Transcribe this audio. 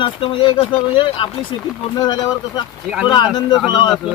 असतं, म्हणजे कसं म्हणजे आपली शेती पूर्ण झाल्यावर कसा थोडा आनंद थोडा असतो.